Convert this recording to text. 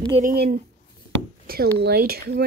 Getting into light.